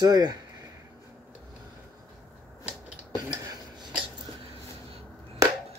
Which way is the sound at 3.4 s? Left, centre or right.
Right.